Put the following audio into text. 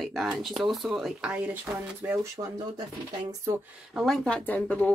Like that, and she's also like Irish ones, Welsh ones, all different things. So I'll link that down below.